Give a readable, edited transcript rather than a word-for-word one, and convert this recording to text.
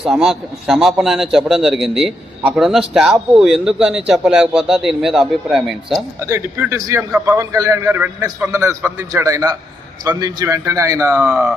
క్షమాపణ అయినా చెప్పడం జరిగింది. అక్కడ ఉన్న స్టాఫ్ ఎందుకని చెప్పలేకపోతా, దీని మీద అభిప్రాయం ఏంటి సార్? అదే డిప్యూటీ సీఎం పవన్ కళ్యాణ్ గారు వెంటనే స్పందించాడు. ఆయన స్పందించి వెంటనే ఆయన